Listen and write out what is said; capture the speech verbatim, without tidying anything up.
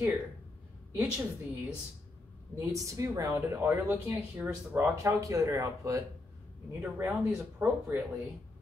Here, each of these needs to be rounded. All you're looking at here is the raw calculator output. You need to round these appropriately.